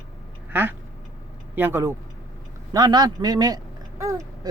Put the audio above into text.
ฮะ ยังก็ลูก นอนนอนเมะเมะ